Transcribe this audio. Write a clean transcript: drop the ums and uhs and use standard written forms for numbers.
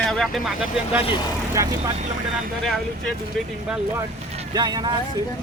હવે આપણે માધવથી અંદાજે 4થી 5 કિલોમીટરના અંતરે આવેલું છે ડુંગરી ટીમ્બર લોજ, જ્યાં અહીંયાના.